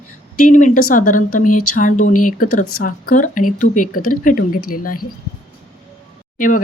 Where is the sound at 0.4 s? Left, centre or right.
Left.